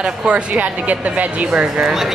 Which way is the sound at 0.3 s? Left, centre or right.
Right.